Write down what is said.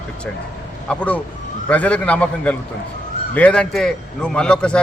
ఇప్పించండి. అప్పుడు ప్రజలకు నమ్మకం కలుగుతుంది. లేదంటే నువ్వు మళ్ళొక్కసారి.